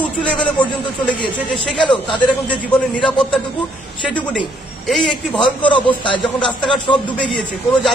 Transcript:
উঁচু লেভেলে পর্যন্ত চলে গিয়েছে যে সেখানেও তাদের এখন যে জীবনের নিরাপত্তাটুকু সেটুকু নেই। এই একটি ভয়ঙ্কর অবস্থায় যখন রাস্তাঘাট সব ডুবে গিয়েছে, কোনো